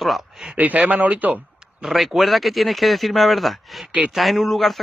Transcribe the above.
Lado. Le dice, Manolito, recuerda que tienes que decirme la verdad, que estás en un lugar.